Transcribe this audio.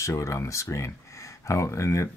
Show it on the screen. And it